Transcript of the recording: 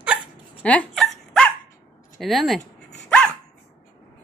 ഏ എന്നാന്നേ?